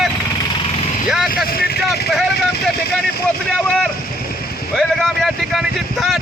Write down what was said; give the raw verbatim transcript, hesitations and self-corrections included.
या काश्मीरच्या पहलगामच्या ठिकाणी पोहोचल्यावर पहलगाम या ठिकाणी जी ताट.